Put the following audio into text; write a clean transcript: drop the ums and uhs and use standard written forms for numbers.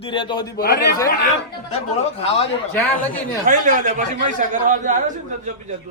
રહેતો હતી બરોબર છે. બોલો, ખાવા દે. જ્યાં લગી ને. ખાઈ લેવા દે, પછી મહીસાગર વાળો આવે છે ને તો જપી જતું.